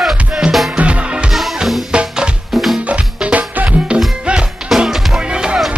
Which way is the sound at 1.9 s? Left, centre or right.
Centre.